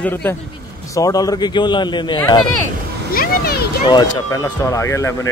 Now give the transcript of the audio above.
जरूरत है? $100 के क्यों लेने हैं यार? ओ अच्छा, पहला स्टॉल आ गया।